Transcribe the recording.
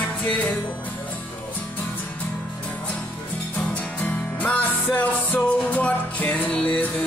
Give myself, so what can live.